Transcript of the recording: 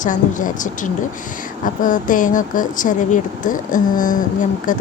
വിചാരിച്ചിട്ടുണ്ട്. അപ്പോൾ തേങ്ങ ഒക്കെ ചിരവിയെടുത്ത് നമുക്കത്.